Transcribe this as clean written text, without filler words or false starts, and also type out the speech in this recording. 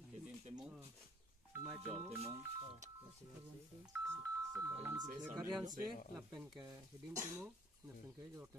Hidim Timung. Jor Timung. Sekari Hanse, lapen ke Hidim Timung, lapen ke Jor Timung.